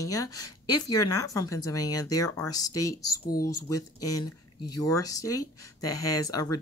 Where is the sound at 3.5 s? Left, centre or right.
Left.